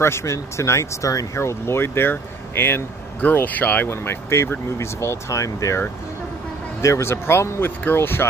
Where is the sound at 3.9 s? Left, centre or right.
Left.